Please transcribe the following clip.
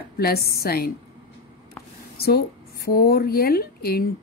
Plus sign. So 4L into.